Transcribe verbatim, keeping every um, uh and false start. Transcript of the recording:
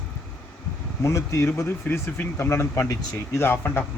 முந்நூற்றி இருபது, free shipping, Tamil Nadu, Pondicherry. இது of and half.